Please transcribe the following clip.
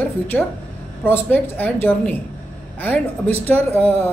Future prospects and journey. And Mr.